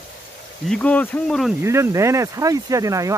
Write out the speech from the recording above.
이거 생물은 1년 내내 살아있어야 되나요?